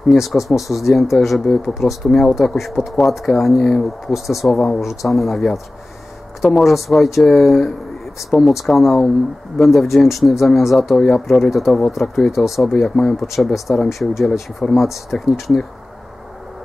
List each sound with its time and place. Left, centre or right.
0.1 s speech: centre
6.6 s speech: centre
13.3 s speech: centre